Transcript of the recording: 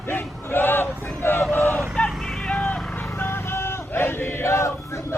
LDF.